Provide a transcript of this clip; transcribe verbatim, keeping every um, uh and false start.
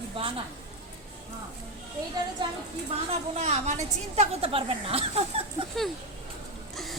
বানাই, হ্যাঁ, এইটারে যে আমি কি বানাবো না, মানে চিন্তা করতে পারবেন না।